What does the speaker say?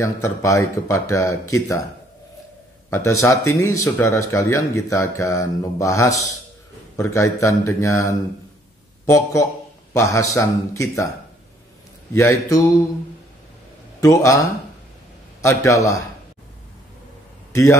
Yang terbaik kepada kita. Pada saat ini, saudara sekalian, kita akan membahas berkaitan dengan pokok bahasan kita, yaitu doa adalah Dia.